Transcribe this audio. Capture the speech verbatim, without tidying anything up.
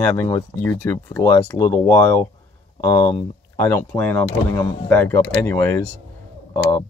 Having with YouTube for the last little while. Um, I don't plan on putting them back up anyways. Uh,